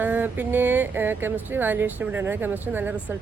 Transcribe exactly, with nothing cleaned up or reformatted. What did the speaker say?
പിന്നെ chemistry valuation ഇവിടെയാണ്. Chemistry നല്ല റിസൾട്ട്.